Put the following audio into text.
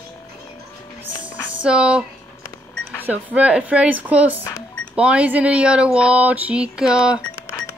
So Freddy's close. Bonnie's into the other wall. Chica.